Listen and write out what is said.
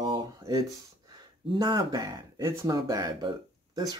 It's not bad. It's not bad, but this